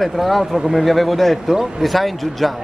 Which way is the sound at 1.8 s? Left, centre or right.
Centre.